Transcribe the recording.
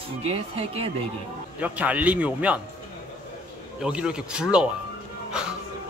두 개, 세 개, 네 개. 이렇게 알림이 오면 여기로 이렇게 굴러와요.